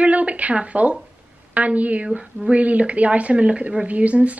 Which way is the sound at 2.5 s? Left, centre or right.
Right.